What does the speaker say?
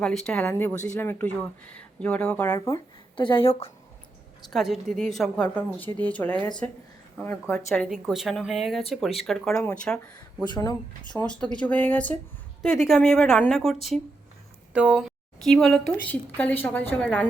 বালিশটা হেলান দিয়ে বসেছিলাম একটু যোগা টোগা করার পর। তো যাই হোক, কাজের দিদি সব ঘর ফর মুছে দিয়ে চলে গেছে। আমার ঘর চারিদিক গোছানো হয়ে গেছে, পরিষ্কার করা, মোছা, গোছানো সমস্ত কিছু হয়ে গেছে। তো এদিকে আমি এবার রান্না করছি। তো কি বলতো, শীতকালে সকাল সকাল রান্না।